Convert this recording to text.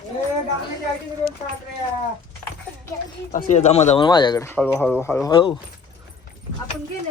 असं ये जमा जमा माझ्याकडे, हळू हळू हळू हळू. आपण गेले.